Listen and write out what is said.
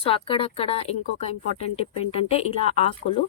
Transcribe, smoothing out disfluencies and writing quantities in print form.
So అక్కడక్కడ ఇంకొక important tip ఏంటంటే ఇలా ఆకులు.